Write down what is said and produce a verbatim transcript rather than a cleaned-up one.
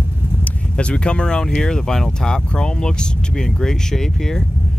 As we come around here, the vinyl top chrome looks to be in great shape here.